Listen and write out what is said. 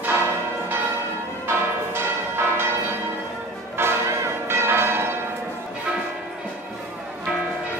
(no speech)